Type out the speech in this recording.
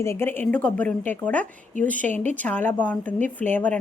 మీ దగ్గర ఎండు కొబ్బరి ఉంటే కూడా యూజ్ చేయండి, చాలా బాగుంటుంది ఫ్లేవర్.